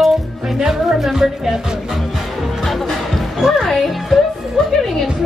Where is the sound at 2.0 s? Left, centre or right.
Centre.